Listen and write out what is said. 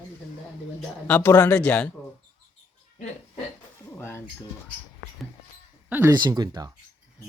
100, 500. Ah, 400 yan? Oh. 1, 2. Ah, 50.